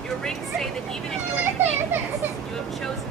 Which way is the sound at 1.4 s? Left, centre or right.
Right.